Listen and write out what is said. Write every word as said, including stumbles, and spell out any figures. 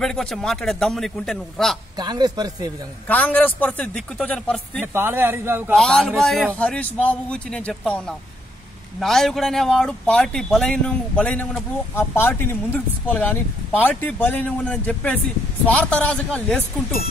డిబేట్కి వచ్చి మాట్లాడే దమ్ము నీకుంటే నువ్వు రా. కాంగ్రెస్ పరిస్థితి ఏ విధంగా? కాంగ్రెస్ పరిస్థితి దిక్కుతోచని పరిస్థితి. పాల్వాయి హరీష్ బాబు పాల్వాయి హరీష్ బాబు గురించి నేను చెప్తా ఉన్నా, నాయకుడు అనేవాడు పార్టీ బలహీనం బలహీనంగా ఉన్నప్పుడు ఆ పార్టీని ముందుకు తీసుకోవాలి. కానీ పార్టీ బలహీనంగా ఉన్నదని చెప్పేసి స్వార్థ రాజకాలు వేసుకుంటూ.